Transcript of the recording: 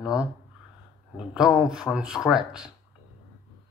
The dough from scratch.